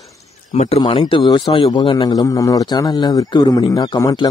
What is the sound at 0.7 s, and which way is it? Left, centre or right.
A man's voice, left.